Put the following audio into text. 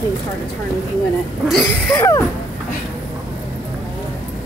Thing's hard to turn with you in it.